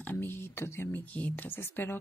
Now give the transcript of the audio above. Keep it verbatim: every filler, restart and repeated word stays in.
Amiguitos y amiguitas, espero.